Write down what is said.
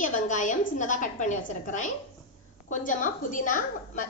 வெங்காயம் சின்னதாக கட் பண்ணி வச்சிருக்கிறேன். கொஞ்சமாக புதினா.